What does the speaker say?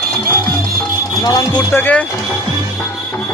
নারায়ণপুর থেকে।